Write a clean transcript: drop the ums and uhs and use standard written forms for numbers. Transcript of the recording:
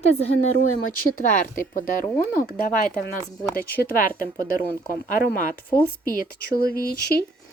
Згенеруємо четвертий подарунок. Давайте в нас буде четвертим подарунком аромат Full Speed чоловічий.